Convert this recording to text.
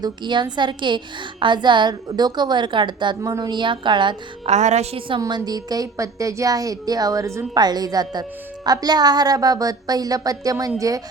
यांसारखे आजार डोकं वर काढतात. म्हणून या काळात आहाराशी संबंधित काही पथ्य जे आहेत ते आवर्जून पाळले जातात. आपल्या आहाराबाबत पहिलं पथ्य म्हणजे.